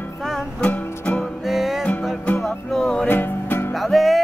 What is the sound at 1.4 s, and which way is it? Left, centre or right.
Music, centre.